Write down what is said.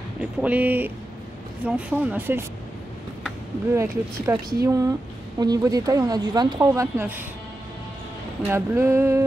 Et pour les enfants, on a celle-ci. Bleu avec le petit papillon. Au niveau des tailles, on a du 23 au 29. On a bleu,